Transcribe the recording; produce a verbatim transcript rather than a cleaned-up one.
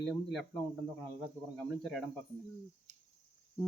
వెళ్ళే ముందు లెఫ్ట్లో ఉంటుంది ఒక నల్లరాజపురం, గమనించారు ఎడం పక్కన.